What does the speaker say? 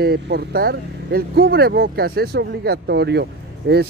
Portar el cubrebocas es obligatorio. Es